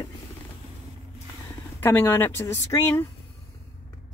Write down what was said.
Coming on up to the screen.